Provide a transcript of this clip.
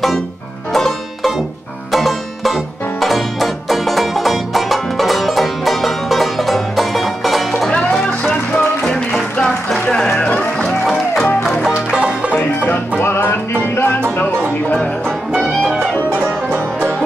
Hello, Central, give me Dr. Jazz. He's got what I need, I know he has.